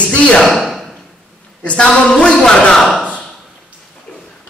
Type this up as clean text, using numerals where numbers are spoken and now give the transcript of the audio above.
Estamos muy guardados.